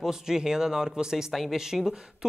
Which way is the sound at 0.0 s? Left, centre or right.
Centre.